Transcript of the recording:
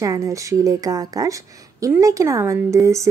Channel Srilekha Akash. இன்றைக்கி நான் வந்து